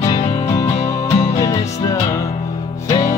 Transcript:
Doing it's the